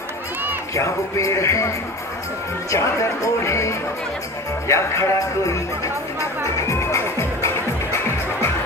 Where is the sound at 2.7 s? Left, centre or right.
Left.